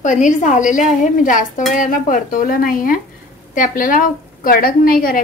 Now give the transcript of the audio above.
पनीर झालेले आहे. मी जास्त वेळ याला परतवलं नाही आहे, ते आपल्याला कडक नाही करायचं.